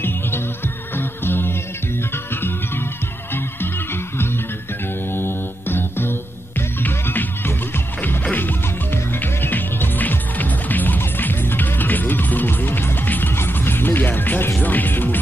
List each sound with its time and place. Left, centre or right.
0.9 s music: left
5.1 s music: left